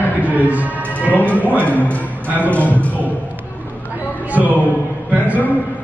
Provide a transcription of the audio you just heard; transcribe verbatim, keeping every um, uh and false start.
Packages, but only one has a lump of coal. So, Benzo,